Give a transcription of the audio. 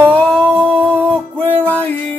Walk where I